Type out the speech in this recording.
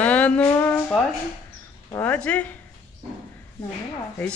Pode? Pode? Não, relaxa.